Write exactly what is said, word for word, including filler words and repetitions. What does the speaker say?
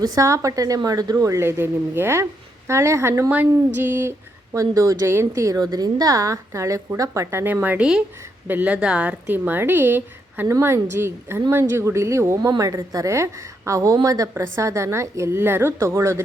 ದಿವಸ ಪಠಣೆ ಮಾಡಿದ್ರೂ ಒಳ್ಳೆಯದೇ ನಿಮಗೆ. ನಾಳೆ ಹನುಮಾನ್ಜಿ ಒಂದು ಜಯಂತಿ ಇರೋದ್ರಿಂದ ನಾಳೆ ಕೂಡ ಪಠಣೆ ಮಾಡಿ, ಬೆಲ್ಲದ ಆರತಿ ಮಾಡಿ, ಹನುಮಾನ್ಜಿ ಹನುಮಾನ್ಜಿ ಗುಡೀಲಿ ಹೋಮ ಮಾಡಿರ್ತಾರೆ. ಆ ಹೋಮದ ಪ್ರಸಾದನ ಎಲ್ಲರೂ ತಗೊಳ್ಳೋದ್ರಿಂದ.